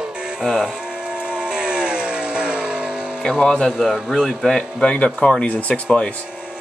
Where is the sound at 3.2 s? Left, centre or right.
Centre.